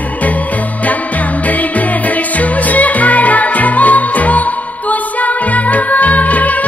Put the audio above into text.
两旁的叶子树是海浪冲冲，多逍遥。